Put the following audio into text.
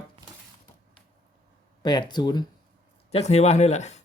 80จักสิว่างได้ละ